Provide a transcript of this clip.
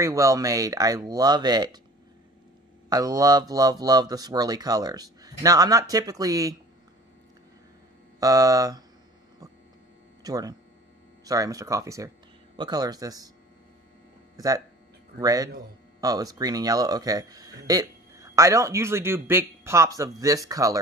Well made. I love it. I love, love, love the swirly colors. Now, I'm not typically, Jordan. Sorry, Mr. Coffee's here. What color is this? Is that red? Yellow. Oh, it's green and yellow. Okay. I don't usually do big pops of this color.